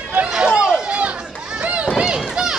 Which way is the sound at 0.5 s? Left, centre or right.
Centre.